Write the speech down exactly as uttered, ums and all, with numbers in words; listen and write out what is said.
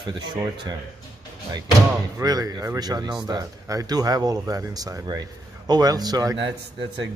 For the short term. Like, if Oh, really? I wish I'd known stuck. that. I do have all of that inside. Right. And, Oh, well, so I... and that's, that's a